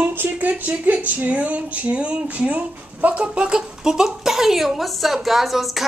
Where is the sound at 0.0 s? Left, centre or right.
Right.